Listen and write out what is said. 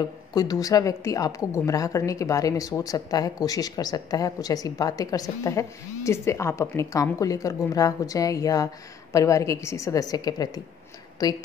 कोई दूसरा व्यक्ति आपको गुमराह करने के बारे में सोच सकता है, कोशिश कर सकता है, कुछ ऐसी बातें कर सकता है जिससे आप अपने काम को लेकर गुमराह हो जाएं या परिवार के किसी सदस्य के प्रति। तो एक